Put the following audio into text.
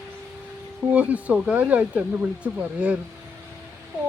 ഓൻ സ്വകാര്യമായിട്ട് എന്നെ വിളിച്ച് പറയായിരുന്നു.